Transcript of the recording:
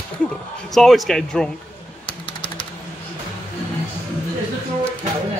It's always getting drunk. It's looking alright, cow, isn't it?